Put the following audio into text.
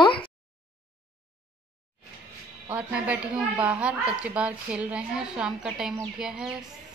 और मैं बैठी हूँ बाहर, बच्चे बाहर खेल रहे हैं। शाम का टाइम हो गया है।